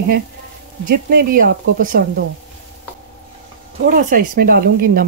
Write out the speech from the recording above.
हैं, जितने भी आपको पसंद हो। थोड़ा सा इसमें डालूंगी नमक।